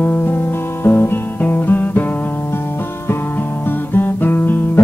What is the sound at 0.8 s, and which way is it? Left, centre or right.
Guitar, left.